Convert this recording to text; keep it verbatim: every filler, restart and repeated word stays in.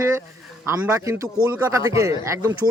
আমরা কিন্তু কলকাতা থেকে একদম।